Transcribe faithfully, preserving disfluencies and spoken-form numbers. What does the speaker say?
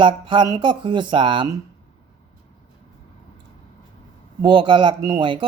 หลักพันก็คือสาม บวกกับหลักหน่วยก็